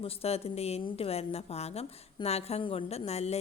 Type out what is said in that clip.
പുസ്തകത്തിന്റെ എൻഡ് വരുന്ന ഭാഗം നഖം കൊണ്ട് നല്ല